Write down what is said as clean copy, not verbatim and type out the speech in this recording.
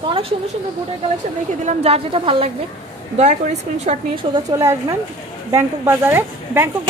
তো অনেক সুন্দর সুন্দর বুটের কালেকশন দেখিয়ে দিলাম, যার যেটা ভালো লাগবে দয়া করে স্ক্রিনশট নিয়ে সোজা চলে আসবেন ব্যাংকক বাজারে। ব্যাংকক।